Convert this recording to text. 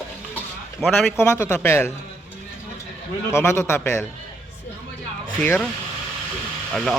Mon ami, comment tu t'appelles? Comment tu t'appelles? Sir? Ala.